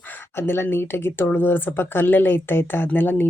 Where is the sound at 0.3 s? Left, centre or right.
Left.